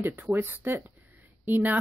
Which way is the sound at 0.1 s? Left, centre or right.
Right.